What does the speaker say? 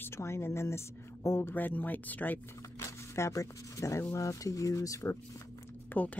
Twine, and then this old red and white striped fabric that I love to use for pull.